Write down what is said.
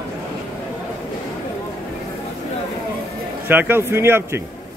Serkan suyunu yapacaksın.